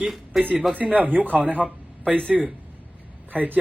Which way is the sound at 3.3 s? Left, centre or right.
Right.